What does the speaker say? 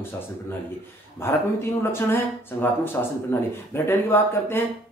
शासन प्रणाली है। भारत में भी तीनों लक्षण है, संघात्मक शासन प्रणाली। ब्रिटेन की बात करते हैं।